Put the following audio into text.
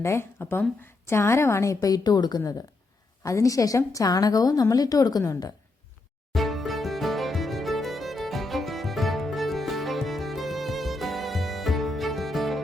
അപ്പം ചാരമാണ് ഇപ്പോൾ ഇട്ട് കൊടുക്കുന്നത്. അതിനുശേഷം ചാണകവും നമ്മൾ ഇട്ട് കൊടുക്കുന്നുണ്ട്.